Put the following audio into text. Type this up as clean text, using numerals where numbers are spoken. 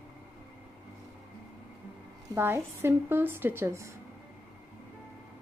by simple stitches.